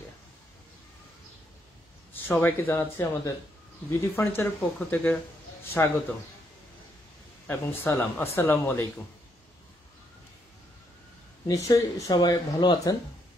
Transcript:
সবাইকে জানাচ্ছি আমাদের বিডি ফার্নিচারের পক্ষ থেকে স্বাগতম এবং সালাম। আসসালামু আলাইকুম। নিশ্চয়ই সবাই ভালো আছেন।